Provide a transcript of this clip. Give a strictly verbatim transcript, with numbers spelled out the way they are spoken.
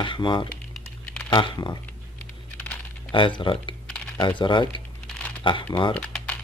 أحمر، أحمر، أزرق، أزرق، أحمر.